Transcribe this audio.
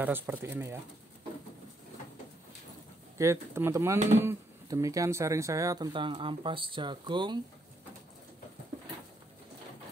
Cara seperti ini ya. Oke teman-teman, demikian sharing saya tentang ampas jagung.